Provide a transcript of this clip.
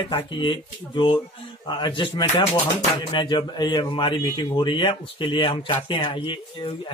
ताकि ये जो एडजस्टमेंट है वो हम में जब ये हमारी मीटिंग हो रही है उसके लिए हम चाहते हैं ये।